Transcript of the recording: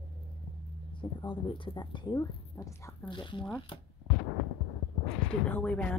Just gonna cut all the roots with that too. That'll just help them a bit more. Just do it the whole way round.